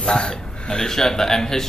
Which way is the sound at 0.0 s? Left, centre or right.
Left.